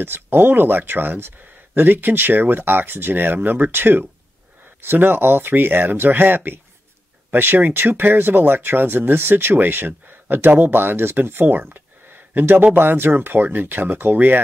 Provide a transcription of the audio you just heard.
Its own electrons that it can share with oxygen atom number 2. So now all three atoms are happy. By sharing two pairs of electrons in this situation, a double bond has been formed. And double bonds are important in chemical reactions.